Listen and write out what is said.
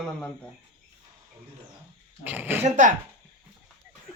ಅಂತ ಪ್ರಶಾಂತ.